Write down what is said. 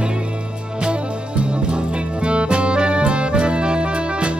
(no speech)